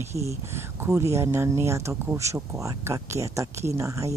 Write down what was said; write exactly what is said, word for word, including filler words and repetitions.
Hi kulia nani atoko shoko akakia takina hai.